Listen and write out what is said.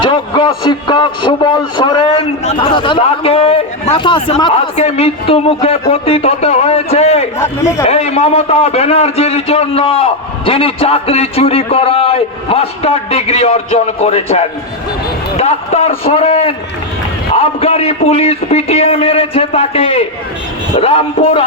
যোগ্য শিক্ষক সুবল সোরেন, তাকে আজকে মৃত্যু মুখে পতিত হতে হয়েছে এই মমতা ব্যানার্জির জন্য, যিনি চাকরি চুরি করায় মাস্টার ডিগ্রি অর্জন করেছেন। ডাক্তার সোরেন, আবগারি পুলিশ পিটিয়ে মেরেছে তাকে। রামপুর।